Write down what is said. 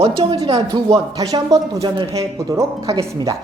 원점을 지나는 두 원 다시 한번 도전을 해보도록 하겠습니다.